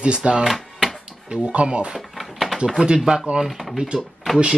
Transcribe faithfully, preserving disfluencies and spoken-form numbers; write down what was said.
This down, it will come off. To put it back on, you need to push it.